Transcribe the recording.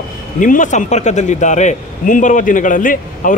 ನಿಮ್ಮ ಸಂಪರ್ಕದಲ್ಲಿದ್ದಾರೆ. ಮುಂಬರುವ ದಿನಗಳಲ್ಲಿ ಅವರು.